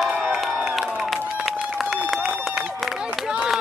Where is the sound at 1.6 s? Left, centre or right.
Centre.